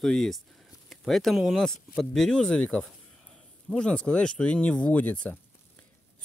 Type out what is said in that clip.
Есть. Поэтому у нас подберезовиков, можно сказать, что и не водится.